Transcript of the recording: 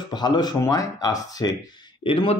ভালো সময় আসছে। এর মধ্যে।